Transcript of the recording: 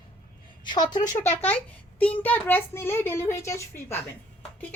1700 টাকায় তিনটা ড্রেস নিলেই delivery charge free পাবেন, ঠিক।